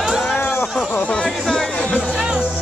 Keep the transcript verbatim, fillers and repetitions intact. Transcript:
Sorry, sorry.